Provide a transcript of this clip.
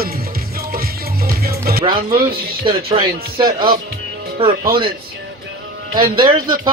Ground moves, she's going to try and set up her opponents. And there's the